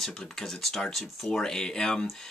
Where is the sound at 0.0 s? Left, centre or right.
Centre.